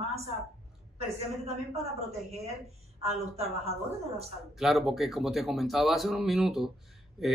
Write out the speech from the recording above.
Masa, precisamente también para proteger a los trabajadores de la salud. Claro, porque como te comentaba hace unos minutos,